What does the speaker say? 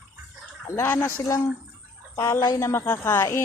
Wala na silang palay na makakain.